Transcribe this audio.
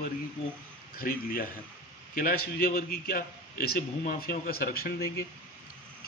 को खरीद लिया है। कैलाश विजयवर्गीय क्या ऐसे भूमाफियाओं का संरक्षण देंगे?